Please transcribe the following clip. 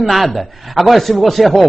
Nada. Agora, se você roubar.